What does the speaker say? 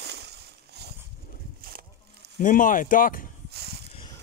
Немає, так?